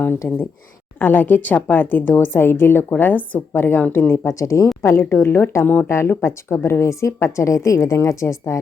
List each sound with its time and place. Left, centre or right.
0.2 s a woman's voice: left
4.3 s a woman's voice: left
4.8 s a woman's voice: left